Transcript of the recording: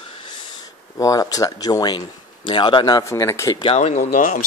Right up to that join. Now, I don't know if I'm going to keep going or not. I'm